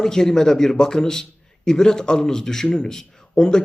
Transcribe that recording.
Kerime'de bir bakınız, ibret alınız, düşününüz. Onda